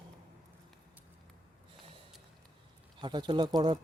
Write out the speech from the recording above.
হাঁটাচলা করার।